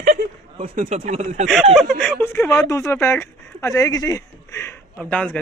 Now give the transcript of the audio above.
उसके बाद दूसरा पैक। अच्छा एक ही चाहिए। अब डांस करें।